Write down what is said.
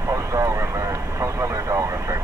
Post dog and post limited dog and track.